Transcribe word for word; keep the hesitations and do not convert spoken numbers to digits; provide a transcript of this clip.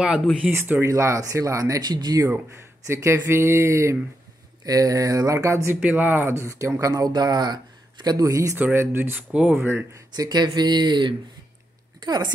Ah, do History lá, sei lá, Nat Geo. Você quer ver é, Largados e Pelados, que é um canal da... Acho que é do History, é do Discover. Você quer ver... Cara,